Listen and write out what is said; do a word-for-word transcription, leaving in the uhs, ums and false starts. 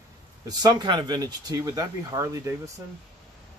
It's some kind of vintage tee. Would that be Harley Davidson?